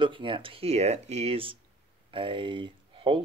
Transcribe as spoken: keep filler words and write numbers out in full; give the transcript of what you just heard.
Looking at here is a whole.